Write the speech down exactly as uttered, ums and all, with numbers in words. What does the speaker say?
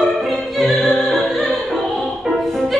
Премьеру.